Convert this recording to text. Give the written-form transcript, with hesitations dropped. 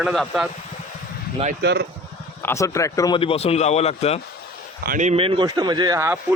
जातात, नाहीतर असं ट्रॅक्टरमध्ये बसून जावं लागतं. आणि मेन गोष्ट म्हणजे हा पूल.